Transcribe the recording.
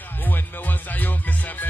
When me was a youth, me say me.